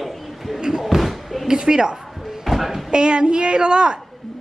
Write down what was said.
Get your feet off. And he ate a lot.